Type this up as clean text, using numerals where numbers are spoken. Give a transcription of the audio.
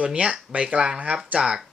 ตัวเนี้ยใบกลางนะครับจาก